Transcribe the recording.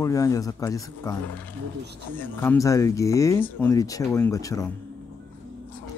위한 6가지 습관. 감사일기, 오늘이 최고인 것처럼.